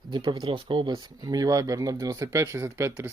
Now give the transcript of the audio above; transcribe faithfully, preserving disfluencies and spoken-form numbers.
Дніпропетровська область, мій вайбер нуль дев'яносто п'ять шістдесят п'ять.